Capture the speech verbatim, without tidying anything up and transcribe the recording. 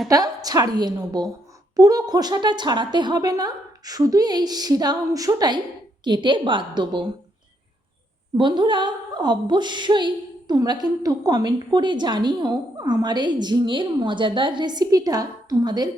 ছাড়িয়ে নেব। পুরো খোসাটা ছাড়াতে হবে না, শুধু এই শিরা অংশটাই কেটে বাদ দেবো। বন্ধুরা, অবশ্যই তোমরা কিন্তু কমেন্ট করে জানিও আমার এই ঝিঙের মজাদার রেসিপিটা তোমাদের।